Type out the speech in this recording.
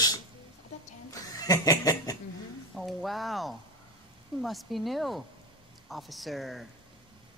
Oh, wow. You must be new. Officer.